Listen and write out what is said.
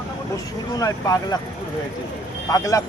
ও শুধু নয়, পাগলা কুকুর হয়েছে, পাগলা।